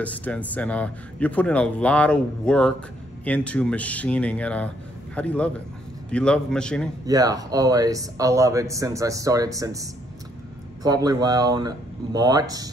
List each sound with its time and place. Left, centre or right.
0.0 s speech: centre
7.1 s speech: centre